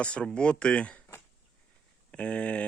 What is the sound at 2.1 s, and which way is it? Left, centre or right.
Speech, left.